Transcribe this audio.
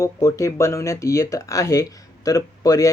कोठे बनवण्यात येत आहे? तर पर्याय.